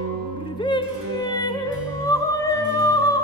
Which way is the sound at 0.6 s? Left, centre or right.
Centre.